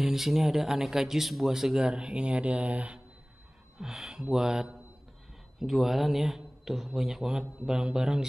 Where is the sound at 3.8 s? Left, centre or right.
Centre.